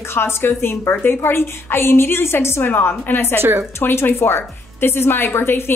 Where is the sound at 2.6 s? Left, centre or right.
Left.